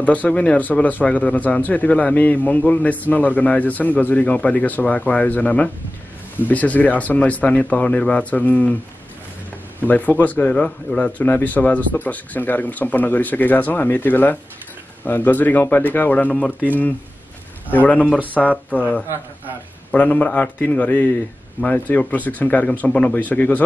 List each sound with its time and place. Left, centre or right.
0.0 s speech: centre
9.8 s speech: left